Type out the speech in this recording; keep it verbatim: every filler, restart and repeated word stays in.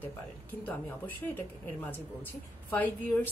পারেন। কিন্তু আমি অবশ্যই এটা এর মাঝে বলছি, ফাইভ ইয়ার্স।